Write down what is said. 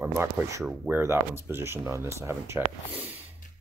I'm not quite sure where that one's positioned on this. I haven't checked.